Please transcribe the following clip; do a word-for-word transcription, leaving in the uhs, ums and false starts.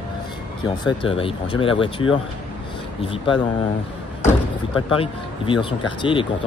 qui en fait, bah, il prend jamais la voiture, il vit pas dans, il profite pas de Paris, il vit dans son quartier, il est content.